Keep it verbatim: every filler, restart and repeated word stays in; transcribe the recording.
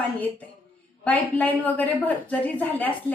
पाणी येतंय. पाईपलाईन वगैरे भर जरी झाल्या असल्या.